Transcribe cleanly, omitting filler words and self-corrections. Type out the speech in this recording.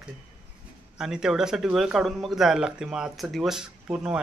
आणि तेवढ्यासाठी वेळ काढून मग जायला लागते. मग आजचा दिवस पूर्ण.